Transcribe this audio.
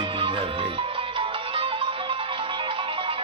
Günler hey.